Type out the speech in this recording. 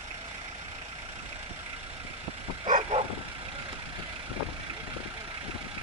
(no speech)